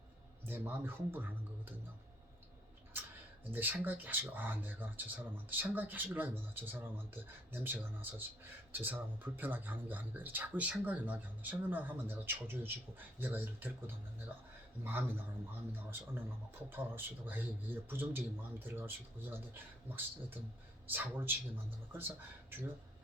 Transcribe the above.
내 마음이 흥분하는 거거든요. 내 생각이 계속, 아, 내가 저 사람한테 생각이 계속 일어나게 만다. 저 사람한테 냄새가 나서 저 사람을 불편하게 하는 게 아닌가, 이렇게 자꾸 생각이 나게 한다. 생각나면 내가 초조해지고 얘가 이를 데리고 다니면 내가 마음이 나가서 어느 날 막 폭발할 수도 있고, 에이, 왜 이래 부정적인 마음이 들어갈 수도 있고, 얘가 막 어떤 사고를 치게 만들어. 그래서 주요.